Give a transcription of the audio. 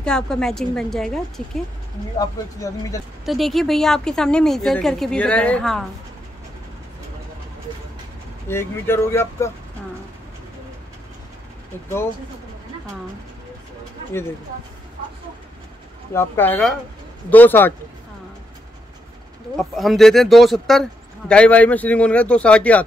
क्या आपका मैचिंग बन जाएगा, ठीक है। ये आपको एक मीटर। तो देखिए भैया आपके सामने मेजर करके भी बताया। हाँ, 1 मीटर हो गया आपका। हाँ, एक दो, हाँ, ये देखो ये आपका आएगा 260। हाँ, अब हम देते हैं 270, 2.5 बाई में श्रिंक होने का 260 ही आता।